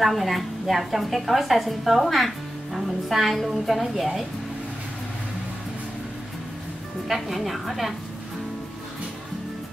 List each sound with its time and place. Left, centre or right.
0.0 s a woman's voice: centre
7.1 s a woman's voice: centre